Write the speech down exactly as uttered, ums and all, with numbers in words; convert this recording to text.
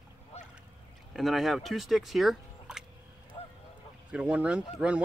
And then I have two sticks here. It's gonna one run, run one.